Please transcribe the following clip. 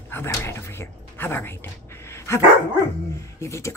How about right over here? How about right there? How about right there? You get to